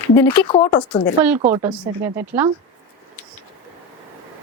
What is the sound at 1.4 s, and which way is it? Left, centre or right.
Speech, centre.